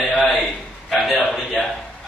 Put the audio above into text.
Bai, kantera polita.